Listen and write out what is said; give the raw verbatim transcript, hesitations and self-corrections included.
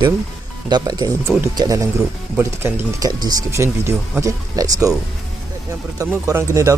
Dapatkan info dekat dalam group. Boleh tekan link dekat description video. Okay, let's go. Yang pertama, korang kena